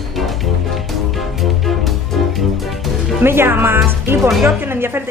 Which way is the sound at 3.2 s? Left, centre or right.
Right.